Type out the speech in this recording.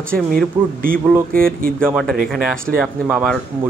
হচ্ছে মিরপুর ডি ব্লকের ঈদগাহ মাঠের এখানে আসলে আপনি মামার।